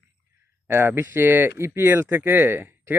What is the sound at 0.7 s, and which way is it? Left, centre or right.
Speech, right.